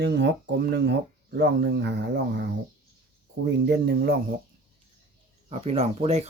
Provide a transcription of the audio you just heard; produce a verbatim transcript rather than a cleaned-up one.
หนึ่งหกกลมหนึ่งหกล่องหนึ่งหาล่องหาหก คู่วิ่งเด่นหนึ่งล่องหก เอาพี่น้องผู้ได้